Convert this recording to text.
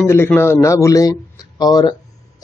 हिंद लिखना ना भूलें और।